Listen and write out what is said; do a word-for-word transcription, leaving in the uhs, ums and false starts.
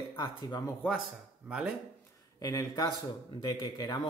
Activamos WhatsApp, ¿vale? En el caso de que queramos